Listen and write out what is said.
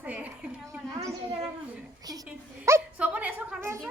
শোভন এসো খাবে।